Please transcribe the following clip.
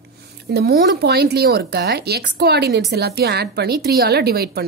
இந்த மூணு பாயிண்ட்லயும் இருக்க எக்ஸ் கோஆர்டினேட்ஸ் எல்லாத்தையும் ஆட் பண்ணி 3 ஆல டிவைட்.